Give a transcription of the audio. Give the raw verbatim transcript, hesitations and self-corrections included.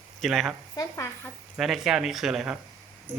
กินอะไรครับ เส้นฟ้าครับ และในแก้วนี้คืออะไรครับ